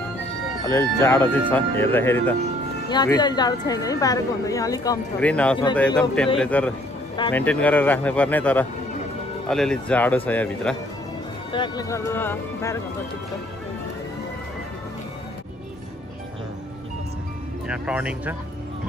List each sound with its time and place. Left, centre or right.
0.7 s a woman's voice: centre
7.2 s a woman's voice: centre
11.5 s a woman's voice: centre
17.6 s speech: centre